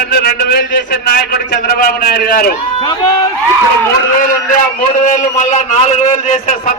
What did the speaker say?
2000 చేసిన నాయకుడు చంద్రబాబు నాయుడు గారు. ఇప్పుడు 3000 ఉంది. ఆ 3000 మళ్ళా 4000 చేసే.